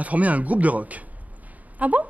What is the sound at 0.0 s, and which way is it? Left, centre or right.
A woman's voice, right.